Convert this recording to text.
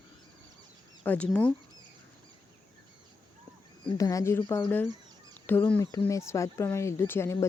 અજમો, ધાણા જીરું પાવડર, થોડું મીઠું મેં સ્વાદ પ્રમાણે લીધું છે અને.